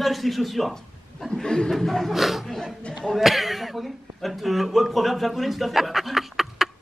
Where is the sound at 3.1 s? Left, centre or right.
Centre.